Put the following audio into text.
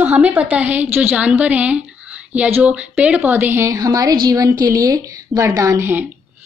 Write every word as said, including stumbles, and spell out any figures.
तो हमें पता है जो जानवर हैं या जो पेड़ पौधे हैं हमारे जीवन के लिए वरदान हैं।